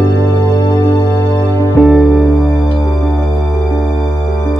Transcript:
(no speech)